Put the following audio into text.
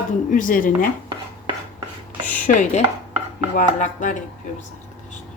Üzerine şöyle yuvarlaklar yapıyoruz arkadaşlar.